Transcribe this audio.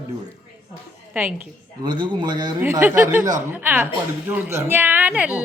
അടിപൊളി. Thank you. ഇവൾക്ക് കുമ്പളങ്ങ കറി ഉണ്ടാക്കാൻ അറിയില്ലായിരുന്നു, ഞാൻ പഠിപ്പിച്ചു കൊടുത്താണ്. ഞാനല്ല.